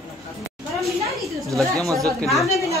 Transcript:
लग गया मस्जिद के लिए।